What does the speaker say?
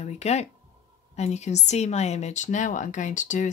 There we go. And you can see my image. Now what I'm going to do